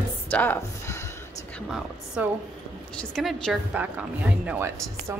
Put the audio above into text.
Stuff to come out. So she's gonna jerk back on me, I know it. So